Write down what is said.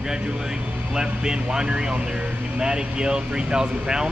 Congratulate Left Bend Winery on their pneumatic Yale 3,000 pound.